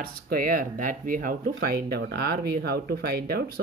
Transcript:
Square, that we have to find out. R we have to find out. So